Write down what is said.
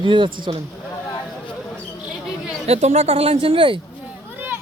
দিয়ে যাচ্ছি, চলেন। এ তোমরা কাঁঠাল আনছেন রে?